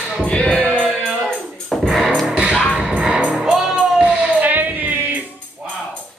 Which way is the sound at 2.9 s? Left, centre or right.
Right.